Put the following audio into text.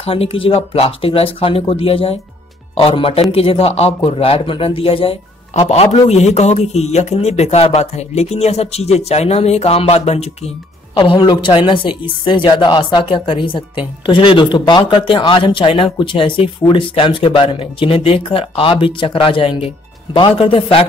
खाने की जगह प्लास्टिक राइस खाने को दिया जाए और मटन की जगह आपको रेड मटन दिया जाए। अब आप लोग यही कहोगे कि यह कितनी बेकार बात है, लेकिन यह सब चीज़ें चाइना में एक आम बात बन चुकी हैं। अब हम लोग चाइना से इससे ज़्यादा आशा क्या कर ही सकते हैं। तो चलिए दोस्तों, बात करते हैं आज हम चाइना के कुछ ऐसे फूड स्कैम्स के बारे में जिन्हें देखकर आप भी चकरा जाएंगे। बात करते हैं फैक्ट।